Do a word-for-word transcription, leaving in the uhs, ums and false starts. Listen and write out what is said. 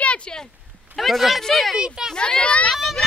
Wiecie. Kogo?